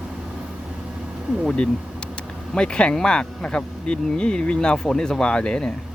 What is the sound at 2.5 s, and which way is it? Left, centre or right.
Speech, centre.